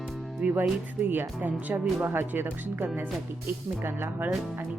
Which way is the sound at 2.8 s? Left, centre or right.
Right.